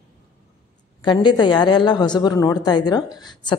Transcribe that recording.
ಖಂಡಿತ ಯಾರೆಲ್ಲ ಹೊಸಬರು ನೋಡ್ತಾ ಇದ್ದೀರೋ.